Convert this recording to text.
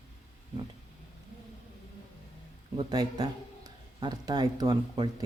ನೋಡಿ, ಗೊತ್ತಾಯ್ತಾ? ಅರ್ಥ ಆಯಿತು ಅಂದ್ಕೊಳ್ತೀನಿ.